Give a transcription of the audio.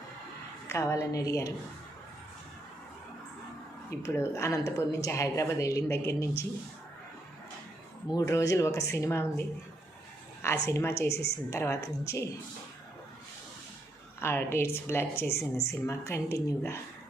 కావాలని అడిగారు. ఇప్పుడు అనంతపూర్ నుంచి హైదరాబాద్ వెళ్ళిన దగ్గర నుంచి 3 రోజులు ఒక సినిమా ఉంది. ఆ సినిమా చేసేసిన తర్వాత నుంచి ఆ డేట్స్ బ్లాక్ చేసిన సినిమా కంటిన్యూగా.